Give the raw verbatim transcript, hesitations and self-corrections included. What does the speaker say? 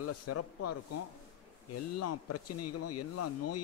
நல்லா சிறப்பாக இருக்கும். எல்லா பிரச்சனைகளும் எல்லா நோய்.